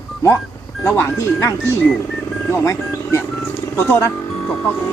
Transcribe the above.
เหมาะระหว่างที่นั่งขี้อยู่นึกออกไหมเนี่ยขอโทษนะตกเข้าตรงนี้